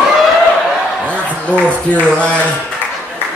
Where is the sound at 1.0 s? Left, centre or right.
Centre.